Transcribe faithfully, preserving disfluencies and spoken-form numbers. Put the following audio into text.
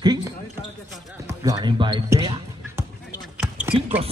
King. Galing by Bea. Cinco.